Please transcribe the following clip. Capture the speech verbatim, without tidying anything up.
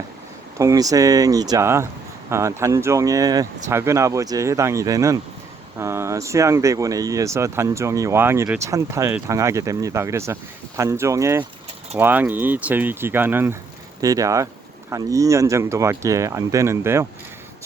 동생이자 아, 단종의 작은 아버지에 해당이 되는 어, 수양대군에 의해서 단종이 왕위를 찬탈당하게 됩니다. 그래서 단종의 왕위 재위 기간은 대략 한 이 년 정도밖에 안 되는데요.